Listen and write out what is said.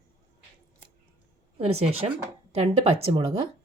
അതിനുശേഷം 2 പച്ചമുളക്.